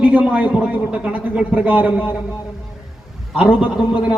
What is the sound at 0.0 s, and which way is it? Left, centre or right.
A man's voice, right.